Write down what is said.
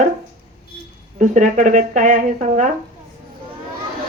दुसऱ्या कडव्यात काय आहे सांगा?